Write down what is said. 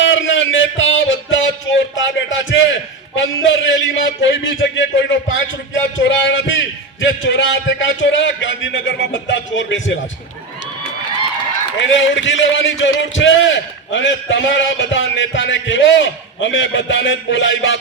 ના નેતા બધા ચોરતા બેઠા છે. 15 રેલીમાં કોઈ બી જગ્યાએ કોઈનો 5 રૂપિયા ચોરાયા નથી. જે ચોરાયા તે કા ચોરાયા? ગાંધીનગરમાં બધા ચોર બેસેલા છે, એને ઓળખી લેવાની જરૂર છે. અને તમારા બધા નેતાને કેવો, અમે બધાને જ બોલાવ્યા.